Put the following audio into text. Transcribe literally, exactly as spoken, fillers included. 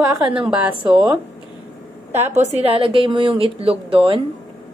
Kuha ka ng baso, tapos ilalagay mo yung itlog doon.